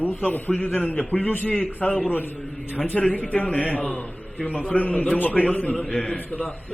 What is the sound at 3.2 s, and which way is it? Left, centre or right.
A man's voice, left.